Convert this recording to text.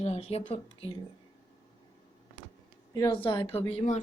Yapıp geliyorum. Biraz daha yapabilirim.